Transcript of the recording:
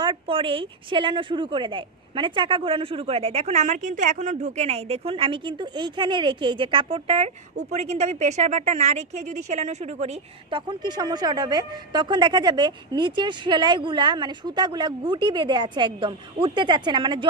পরেই সেলানো শুরু করে দেয়, মানে চাকা ঘোরানো শুরু করে দেয়। দেখুন আমার কিন্তু এখনও ঢুকে নাই। দেখুন আমি কিন্তু এইখানে রেখে, এই যে কাপড়টার উপরে কিন্তু আমি প্রেশার বারটা না রেখে যদি সেলানো শুরু করি তখন কি সমস্যা হবে, তখন দেখা যাবে নিচের সেলাইগুলা মানে সুতাগুলা গুটি বেঁধে আছে, একদম উঠতে চাচ্ছে না, মানে।